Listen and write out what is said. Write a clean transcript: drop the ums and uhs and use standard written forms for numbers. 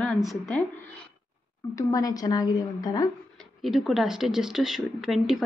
ಅನಿಸುತ್ತೆ. ತುಂಬಾ ಚೆನ್ನಾಗಿದೆ ಒಂಥರ. ಇದು ಕೂಡ ಅಷ್ಟೇ, ಜಸ್ಟ್ 25.